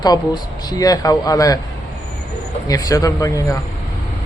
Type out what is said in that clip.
Autobus przyjechał, ale nie wsiadłem do niego.